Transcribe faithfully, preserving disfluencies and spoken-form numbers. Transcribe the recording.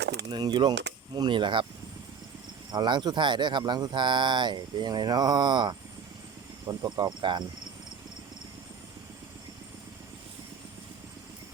จุ่มหนึ่งอยู่ลงมุมนี้แหละครับ เอาหลังสุดท้ายเด้อครับหลังสุดท้ายเป็นยังไงเนาะ ผลประกอบการ